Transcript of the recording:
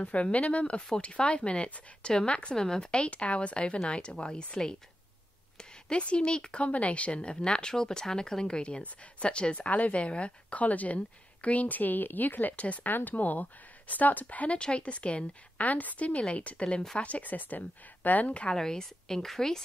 For a minimum of 45 minutes to a maximum of 8 hours overnight while you sleep. This unique combination of natural botanical ingredients such as aloe vera, collagen, green tea, eucalyptus and more start to penetrate the skin and stimulate the lymphatic system, burn calories, increase